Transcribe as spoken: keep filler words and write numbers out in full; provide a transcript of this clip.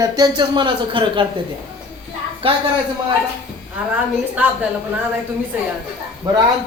त्यांच्याच मनाचं खरं काढते त्या. काय करायचं मग आता? अरे आम्ही नुसतं अपदायला पण आणाय तुम्हीच या. बरं. आण.